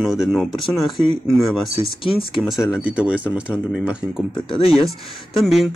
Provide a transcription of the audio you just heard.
Del nuevo personaje, nuevas skins que más adelantito voy a estar mostrando una imagen completa de ellas. También.